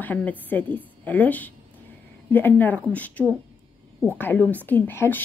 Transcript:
محمد السادس. علاش؟ لأن راكم شفتوا وقع له مسكين بحال.